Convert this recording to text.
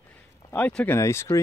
I took an ice cream.